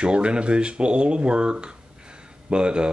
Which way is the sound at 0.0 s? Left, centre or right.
Right.